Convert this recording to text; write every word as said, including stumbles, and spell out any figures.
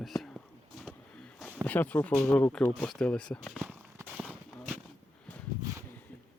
Я тут вже руки опустилися.